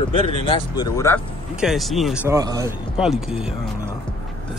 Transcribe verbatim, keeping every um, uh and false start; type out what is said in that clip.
Better than that splitter. What I You can't see inside. You probably could. I don't know.